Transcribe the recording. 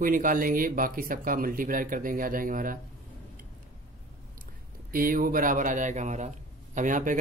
निकाल लेंगे, बाकी सबका मल्टीप्लाई कर देंगे, आ जाएंगे हमारा AO बराबर आ जाएगा हमारा। अब यहाँ पे।